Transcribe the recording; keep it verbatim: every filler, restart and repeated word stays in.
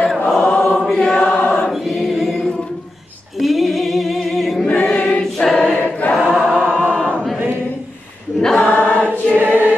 Objawił i my czekamy na Ciebie.